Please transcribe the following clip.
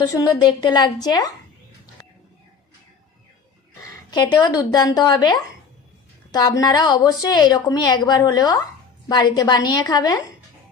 সুন্দর দেখতে লাগছে, খেতেও দুর্দান্ত হবে। তো আপনারা অবশ্যই এইরকমই একবার হলেও বাড়িতে বানিয়ে খাবেন।